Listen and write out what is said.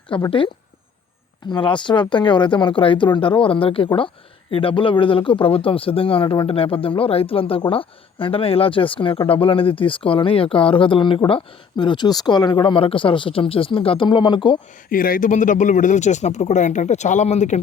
కాబట్టి మన రాష్ట్ర వ్యాప్తంగా ఎవరైతే మనకు రైతులు ఉంటారో వారందరికీ కూడా ఈ డబ్బుల విడుదలకు ప్రభుత్వం సిద్ధంగా ఉన్నటువంటి నేపథ్యంలో రైతులంతా కూడా వెంటనే ఇలా చేసుకునే యొక్క డబ్బులు అనేది తీసుకోవాలని, ఈ యొక్క అర్హతలన్నీ కూడా మీరు చూసుకోవాలని కూడా మరొకసారి సూచన చేస్తుంది. గతంలో మనకు ఈ రైతు బంధు డబ్బులు విడుదల చేసినప్పుడు కూడా ఏంటంటే చాలామందికి.